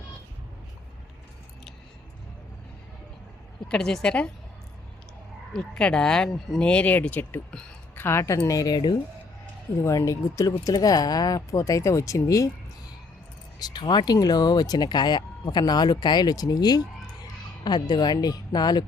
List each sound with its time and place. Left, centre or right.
3.7 s speech: centre
5.5 s a woman's voice: centre; by 8.4 s left
8.4 s speech: left
9.8 s speech: left
13.6 s speech: left